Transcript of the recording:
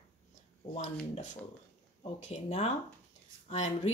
Wonderful. Okay, now I am